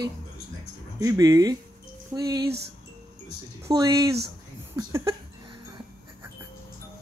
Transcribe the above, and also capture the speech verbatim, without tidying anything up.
Baby, please. Please.